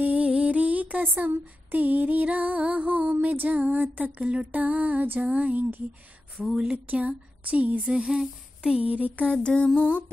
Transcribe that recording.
तेरी कसम तेरी राहों में जहाँ तक लुटा जाएंगे, फूल क्या चीज़ है तेरे कदमों।